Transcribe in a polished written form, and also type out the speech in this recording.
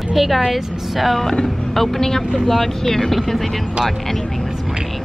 Hey guys, so opening up the vlog here because I didn't vlog anything this morning.